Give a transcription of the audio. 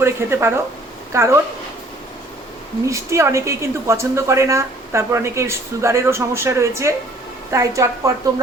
করে খেতে পারো, কারণ মিষ্টি অনেকেই কিন্তু পছন্দ করে না, তারপর অনেকের সুগারেরও সমস্যা রয়েছে। তাই চটপট তোমরা।